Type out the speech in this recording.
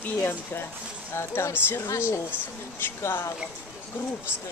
Пенко, там Серов, Чкалов, Крупская.